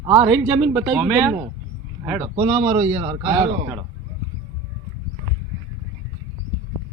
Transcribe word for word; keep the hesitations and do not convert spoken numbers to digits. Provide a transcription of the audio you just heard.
આ રહીને જમીન બતાવી દઉં અમે? તમને. હેડો. ધક્કો ના મારો યાર, હરખા હેડો. હેડો.